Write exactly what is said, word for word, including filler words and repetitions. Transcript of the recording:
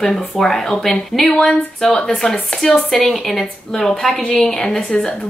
Before I open new ones. So this one is still sitting in its little packaging, and this is the